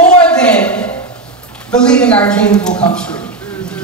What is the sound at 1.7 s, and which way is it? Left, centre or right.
A woman's voice, centre.